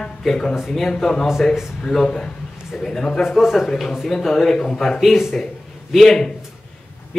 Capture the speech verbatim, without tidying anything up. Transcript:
Que el conocimiento no se explota. Se venden otras cosas, pero el conocimiento debe compartirse. Bien.